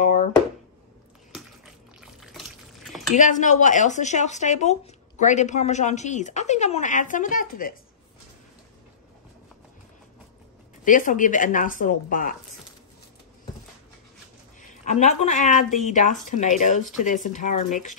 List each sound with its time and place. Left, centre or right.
2.0 s a sound: centre
3.2 s speech: left
10.8 s speech: left
14.9 s speech: left